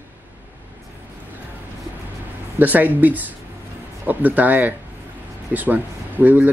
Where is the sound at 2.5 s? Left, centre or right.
Right.